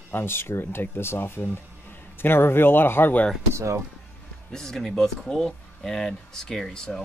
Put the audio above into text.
Unscrew it and take this off, and it's going to reveal a lot of hardware. So this is going to be both cool and scary. So.